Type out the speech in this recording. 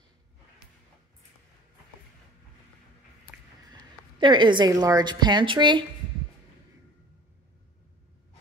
There is a large pantry.